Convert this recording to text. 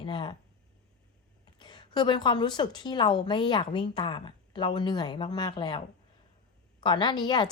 นะคะ คือเป็นความรู้สึกที่เราไม่อยากวิ่งตามอะเราเหนื่อยมากๆแล้ว ก่อนหน้านี้อาจ